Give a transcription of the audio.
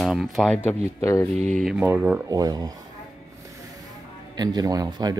5W30 motor oil, engine oil, 5W.